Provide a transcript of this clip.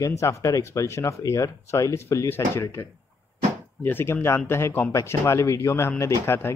Begins after expulsion of air, soil is fully saturated. जैसे कि हम जानते हैं कॉम्पैक्शन वाले वीडियो में हमने देखा था।